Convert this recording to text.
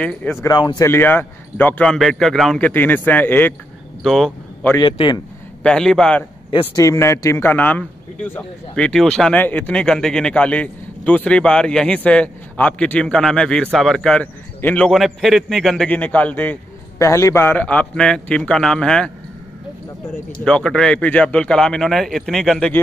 इस ग्राउंड से लिया। डॉक्टर अंबेडकर ग्राउंड के 3 हिस्से हैं, 1, 2 और ये 3। पहली बार इस टीम ने, टीम का नाम पीटी उषा ने इतनी गंदगी निकाली। दूसरी बार यहीं से आपकी टीम का नाम है वीर सावरकर, इन लोगों ने फिर इतनी गंदगी निकाल दी। पहली बार आपने टीम का नाम है डॉक्टर APJ Abdul Kalam, इन्होंने इतनी गंदगी।